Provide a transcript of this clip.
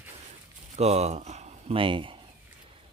ก็ ไม่